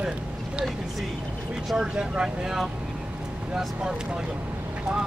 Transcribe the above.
Now you can see, if we charge that right now, that part will probably go pop.